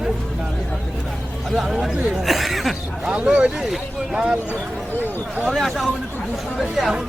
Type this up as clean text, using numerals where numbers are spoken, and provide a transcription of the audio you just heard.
পরে আসা হবে না তো 200 বেশি এখন।